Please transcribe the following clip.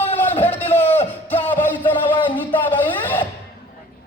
विमान भेट दिलं. त्या बाईचं नाव आहे नीताबाई.